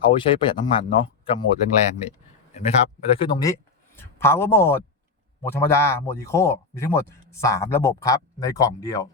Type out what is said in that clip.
เอาไว้ใช้ประหยัดน้ำมันเนาะกับโหมดแรงๆนี่ เห็นไหมครับ มันจะขึ้นตรงนี้ power mode โหมดธรรมดา โหมด eco มีทั้งหมด 3 ระบบครับ ในกล่องเดียว